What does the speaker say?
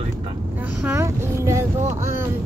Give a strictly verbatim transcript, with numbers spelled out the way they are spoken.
Ajá, y luego um,